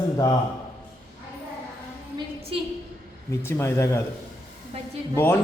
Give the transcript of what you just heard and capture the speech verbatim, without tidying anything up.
దా. మిర్చి. మిర్చి మైదా కాదు. బజ్జీ. బోన్.